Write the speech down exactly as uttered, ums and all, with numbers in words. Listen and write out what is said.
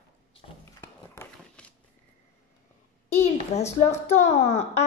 Ils passent leur temps.